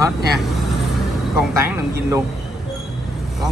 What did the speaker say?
Hết nha. Con tán nằm zin luôn.